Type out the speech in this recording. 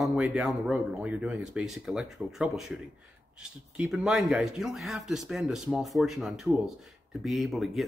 Long way down the road when all you're doing is basic electrical troubleshooting. Just keep in mind, guys, you don't have to spend a small fortune on tools to be able to get